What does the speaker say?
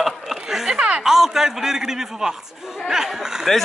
Ja. Altijd wanneer ik het niet meer verwacht. Deze.